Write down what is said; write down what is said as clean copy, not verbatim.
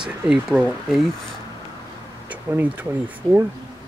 April 8th, 2024.